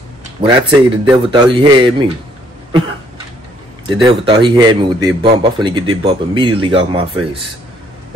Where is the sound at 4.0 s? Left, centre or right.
Right.